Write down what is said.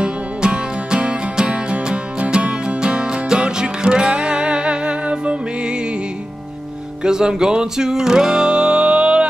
Don't you cry for me, 'cause I'm going to roll.